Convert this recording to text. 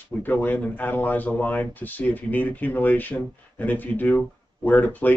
We go in and analyze a line to see if you need accumulation, and if you do, where to place.